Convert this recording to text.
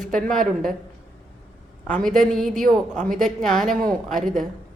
ദുഷ്ടന്മാരുണ്ട്. അമിതനീതിയോ അമിതജ്ഞാനമോ അരുത്.